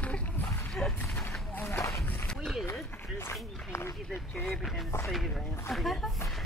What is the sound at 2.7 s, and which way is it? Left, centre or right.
Speech, left.